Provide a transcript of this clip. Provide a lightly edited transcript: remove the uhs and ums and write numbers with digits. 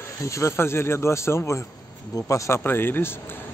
A gente vai fazer ali a doação, vou passar para eles.